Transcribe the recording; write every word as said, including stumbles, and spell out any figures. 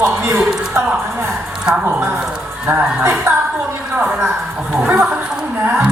ของมิวตลอดทั้งงาน ครับผม ได้ครับ ติดตามตัวมิวตลอดเวลา โอ้โห ไม่ว่าเขาจะเข้าห้องน้ำ